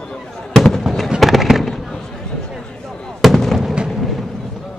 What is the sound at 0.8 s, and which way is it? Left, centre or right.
Fireworks, centre.